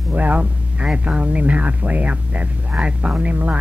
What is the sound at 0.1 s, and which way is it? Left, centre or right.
Speech, right.